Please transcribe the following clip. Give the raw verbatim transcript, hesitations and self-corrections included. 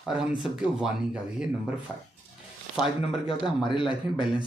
और हम सबके वाणी का भी है number five. Five number क्या होता है, हमारे लाइफ में बैलेंस।